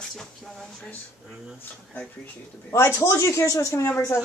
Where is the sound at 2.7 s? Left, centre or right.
Left.